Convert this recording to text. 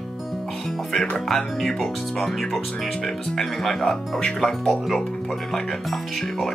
Oh, my favourite. And new books as well, new books and newspapers, anything like that. I wish I could like bottle it up and put it in like an aftershave or like